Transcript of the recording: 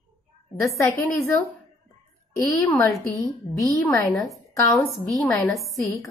The second is a multi B minus કૌંસ B minus C.